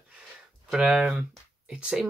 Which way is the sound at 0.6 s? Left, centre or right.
Centre.